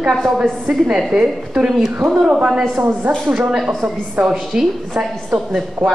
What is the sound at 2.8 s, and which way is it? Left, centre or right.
Speech, right.